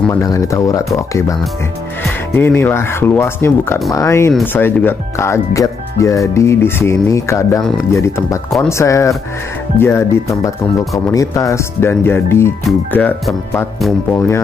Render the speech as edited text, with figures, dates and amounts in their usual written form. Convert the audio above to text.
Pemandangan di Tahura tuh oke banget ya. Inilah luasnya bukan main. Saya juga kaget. Jadi di sini kadang jadi tempat konser, jadi tempat kumpul komunitas, dan jadi juga tempat ngumpulnya